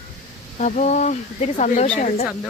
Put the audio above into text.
അപ്പോൾ ഒത്തിരി സന്തോഷമുണ്ട്.